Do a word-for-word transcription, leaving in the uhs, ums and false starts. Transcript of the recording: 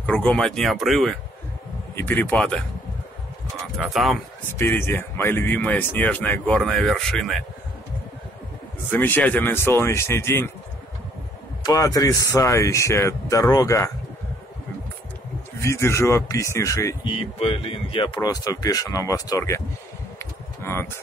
Кругом одни обрывы и перепады. Вот. А там спереди мои любимые снежные горные вершины. Замечательный солнечный день. Потрясающая дорога. Виды живописнейшие. И, блин, я просто в бешеном восторге. Вот.